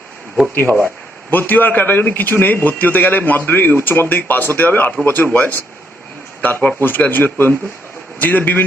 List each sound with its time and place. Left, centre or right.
0.5 s speech: left